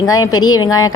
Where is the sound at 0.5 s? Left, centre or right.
Centre.